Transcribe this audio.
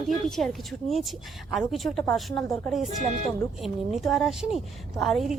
দিয়ে দিচ্ছি আর কিছু নিয়েছি, আরও কিছু একটা পার্সোনাল দরকারে এসেছিলাম তমলুক, এমনি এমনি তো আর আসেনি। তো আর এইদিকে।